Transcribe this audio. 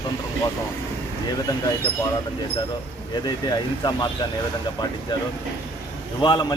స్వతంత్రం కోసం ఏ విధంగా అయితే పోరాటం చేశారో, ఏదైతే అహింసా మార్గాన్ని ఏ విధంగా పాటించారో, ఇవాళ.